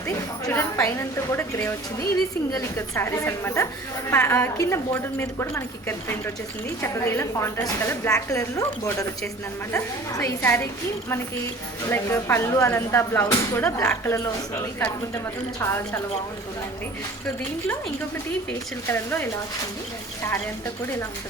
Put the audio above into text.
చూడండి, పైన అంతా కూడా గ్రే వచ్చింది. ఇది సింగిల్ ఇక్కత్ శారీస్ అనమాట. కింద బోర్డర్ మీద కూడా మనకి ఇక్కత్ ప్రింట్ వచ్చేసింది. చక్కగా ఇలా contrast colour black కలర్లో బోర్డర్ వచ్చేసింది అనమాట. సో ఈ శారీకి మనకి లైక్ పళ్ళు అదంతా బ్లౌజ్ కూడా బ్లాక్ కలర్లో వస్తుంది. కట్టుకుంటే మాత్రం చాలా చాలా బాగుంటుందండి. సో దీంట్లో ఇంకొకటి పేస్టల్ కలర్లో ఇలా వచ్చింది. శారీ అంతా కూడా ఇలా ఉంటుంది.